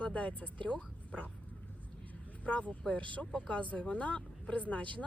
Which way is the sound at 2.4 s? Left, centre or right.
Left.